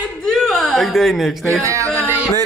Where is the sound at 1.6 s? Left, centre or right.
Right.